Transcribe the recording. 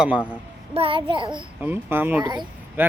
மாமா. மாமன் வீட்டுக்கு.